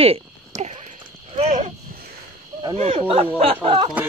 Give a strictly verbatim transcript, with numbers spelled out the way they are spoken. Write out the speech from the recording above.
I'm recording while I try to find.